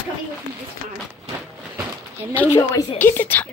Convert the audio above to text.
Coming with me this time. And no noises. Get the top.